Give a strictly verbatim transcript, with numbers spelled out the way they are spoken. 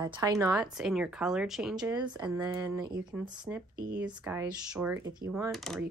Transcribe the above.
Tie knots in your color changes, and then you can snip these guys short if you want, or you